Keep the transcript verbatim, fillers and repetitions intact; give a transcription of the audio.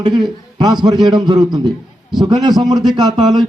Transfer చేయడం జరుగుతుంది. సుకన్య సమృద్ధి ఖాతాలు.